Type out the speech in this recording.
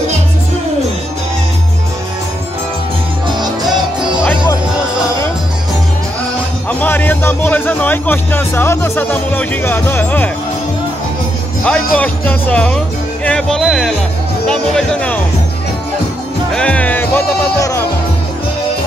Aí gosta de dançar, viu? A Maria não dá moleza não, aí gosta de dançar. Olha a dança da mulher, o gingado, olha, olha. Aí gosta de dançar, ó. Quem rebola é ela. Não dá moleza não. É, bota pra torar, mano.